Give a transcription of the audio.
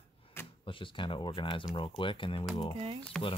Let's just kind of organize them real quick, and then we will split them.